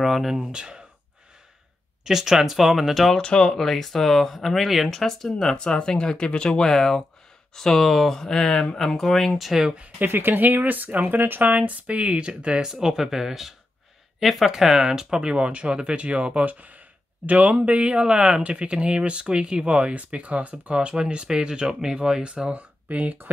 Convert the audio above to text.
On and just transforming the doll totally. So I'm really interested in that, so I think I'll give it a whirl. So I'm going to, if you can hear us, I'm going to try and speed this up a bit. If I can't, probably won't show the video, but don't be alarmed if you can hear a squeaky voice, because of course when you speed it up, my voice will be quick.